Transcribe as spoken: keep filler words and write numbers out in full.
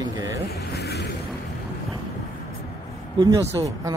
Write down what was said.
게요. 음료수 하나.